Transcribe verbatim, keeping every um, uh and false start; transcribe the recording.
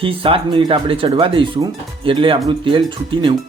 થી સાત મિનિટ આપણે ચડવા દઈશું, એટલે આપણું તેલ છૂટીને.